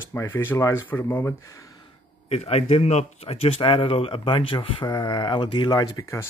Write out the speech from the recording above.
My visualizer for the moment. I just added a bunch of LED lights because